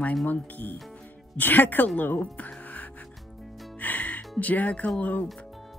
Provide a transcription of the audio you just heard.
My monkey, Jackalope. Jackalope.